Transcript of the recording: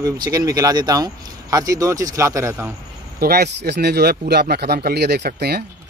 Chicken भी खिला देता हूँ, हर चीज़ दोनों चीज़ खिलाता रहता हूँ। तो गाइस इसने जो है पूरा अपना ख़त्म कर लिया, देख सकते हैं।